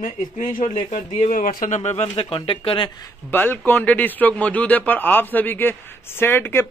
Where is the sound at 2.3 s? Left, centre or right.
Left.